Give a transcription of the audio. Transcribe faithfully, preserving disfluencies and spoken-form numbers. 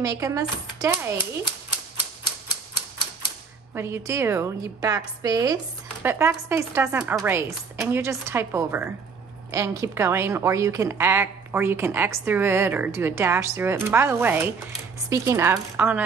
Make a mistake, what do you do? You backspace, but backspace doesn't erase, and you just type over and keep going, or you can act, or you can X through it or do a dash through it. And by the way, speaking of, on a